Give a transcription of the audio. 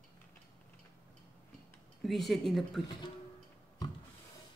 Wie zit in de put?